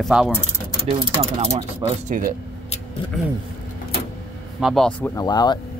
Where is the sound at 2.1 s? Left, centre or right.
Right.